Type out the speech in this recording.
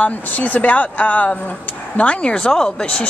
She's about 9 years old, but she